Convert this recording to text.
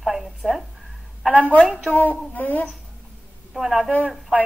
File itself. And I'm going to move to another file.